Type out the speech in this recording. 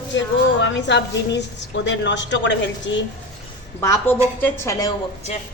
গো আমি সব জিনিস ওদের নষ্ট করে ফেলছি, বাপও বকছে ছেলেও বকছে।